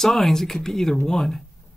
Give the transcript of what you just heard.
Signs, it could be either one.